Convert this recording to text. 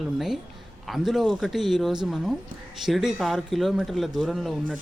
ఉన్నాయి. అందులో ఒకటి ఈరోజు మనం షిరిడీకి 6 కిలోమీటర్ల దూరంలో.